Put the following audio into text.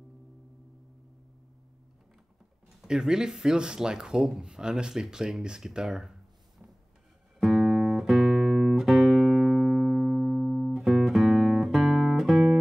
It really feels like home, honestly, playing this guitar.